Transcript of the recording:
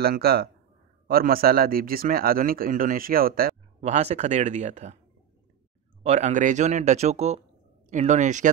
लंका और मसाला द्वीप, जिसमें आधुनिक इंडोनेशिया होता है, वहाँ से खदेड़ दिया था। और अंग्रेज़ों ने डचों को इंडोनेशिया।